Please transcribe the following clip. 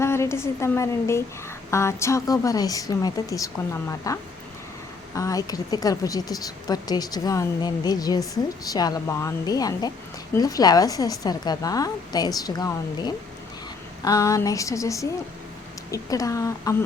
Varieties అయితే మరండి. Chocobar ice cream అయితే తీసుకున్నమాట. ఇక్కడైతే కర్బూజా అయితే సూపర్ టేస్ట్గా ఉందండి. జ్యూస్ చాలా బాగుంది. అంటే ఇందులో ఫ్లేవర్స్ వేస్తారు కదా, టేస్ట్గా ఉంది. నెక్స్ట్ వచ్చేసి ఇక్కడ.